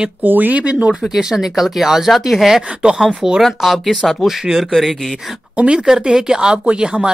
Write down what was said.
कोई भी नोटिफिकेशन निकल के आ जाती है तो हम फौरन आपके साथ वो शेयर करेंगे। उम्मीद करते हैं कि आपको ये हमारा।